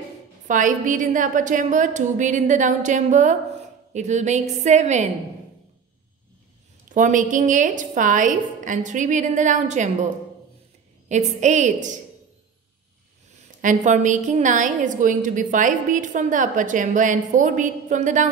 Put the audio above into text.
5 bead in the upper chamber, 2 bead in the down chamber. It will make 7. For making 8, 5 and 3 bead in the down chamber. It's 8. And for making 9, it's going to be 5 bead from the upper chamber and 4 bead from the down.